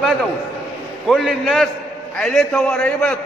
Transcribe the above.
بدوي، كل الناس عيلتها وقرايبها.